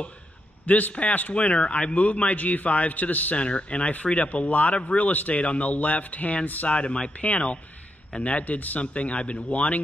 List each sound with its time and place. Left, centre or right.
0.7 s a man's voice: left
3.4 s a man's voice: left
6.7 s a man's voice: left
8.9 s a man's voice: left